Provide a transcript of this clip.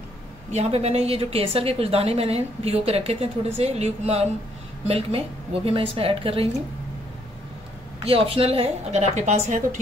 यहाँ पे मैंने ये जो केसर के कुछ दाने मैंने भिगो के रखे थे थोड़े से ल्यूकवार्म मिल्क में, वो भी मैं इसमें ऐड कर रही हूँ। ये ऑप्शनल है, अगर आपके पास है तो।